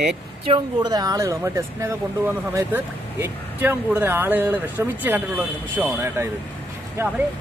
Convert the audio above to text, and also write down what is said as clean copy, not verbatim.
ഏറ്റവും കൂടുതൽ ആളുകൾ നമ്മൾ ടെസ്റ്റിനൊക്കെ കൊണ്ടുപോകുന്ന സമയത്ത് ഏറ്റവും കൂടുതൽ ആളുകൾ വിഷമിച്ച് കണ്ടിട്ടുള്ള ഒരു നിമിഷമാണ് കേട്ടോ ഇത്. അവര്.